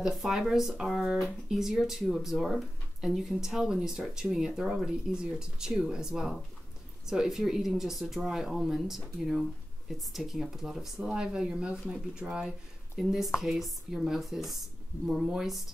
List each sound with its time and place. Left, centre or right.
0.0 s speech: centre